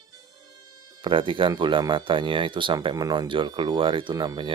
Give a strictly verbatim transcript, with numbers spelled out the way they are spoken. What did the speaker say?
Perhatikan bola matanya itu sampai menonjol keluar, itu namanya.